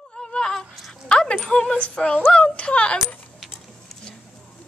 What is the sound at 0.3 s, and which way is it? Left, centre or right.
Whimper, left.